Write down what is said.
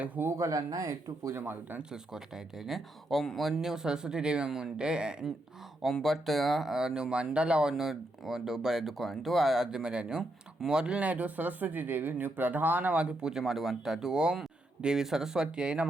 ಹೂಗಳನ್ನು ಇಟ್ಟು ಪೂಜೆ ಮಾಡುವುದನ್ನು ತಿಳಿಸ್ಕೊಡ್ತಾ ಇದ್ದೇನೆ. ನೀವು ಸರಸ್ವತಿ ದೇವಿಯ ಮುಂದೆ 9 ನೀವು ಮಂಡಲವನ್ನು ಒಂದು ಬರೆದುಕೊಂಡು ಅದ್ರ ಮೇಲೆ ನೀವು ಮೊದಲನೇದು ಸರಸ್ವತಿ ದೇವಿ ನೀವು ಪ್ರಧಾನವಾಗಿ ಪೂಜೆ ಮಾಡುವಂಥದ್ದು. ಓಂ ದೇವಿ ಸರಸ್ವತಿಯೈ ನಮಃ.